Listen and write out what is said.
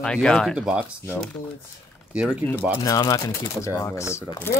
You want to keep the box? No. You ever keep the box? No, I'm not going to keep this box. Okay, I'm going to rip it up.